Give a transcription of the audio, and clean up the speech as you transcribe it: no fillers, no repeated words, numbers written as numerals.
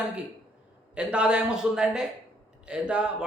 ఎంత ఆదాయం వస్తుందంటే ఎంత?